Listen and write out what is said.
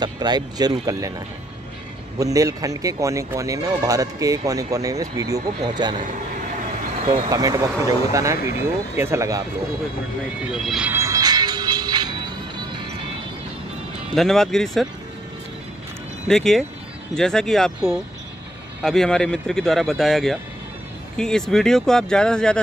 Subscribe जरूर कर लेना है। बुंदेलखंड के कोने कोने में और भारत के कोने कोने में इस वीडियो को पहुंचाना है। तो कमेंट बॉक्स में जरूर बताना है वीडियो कैसा लगा आप लोगों को। एक मिनट में एक चीज़ और बोलूँ। धन्यवाद गिरीश सर। देखिए, जैसा कि आपको अभी हमारे मित्र के द्वारा बताया गया कि इस वीडियो को आप ज़्यादा से ज़्यादा।